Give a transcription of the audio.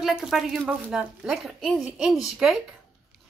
Lekker bij de Jumbo vandaan. Lekker Indische cake.